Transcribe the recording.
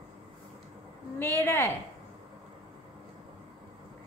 मेरा ऐ।